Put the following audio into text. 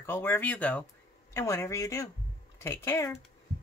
Wherever you go and whatever you do. Take care.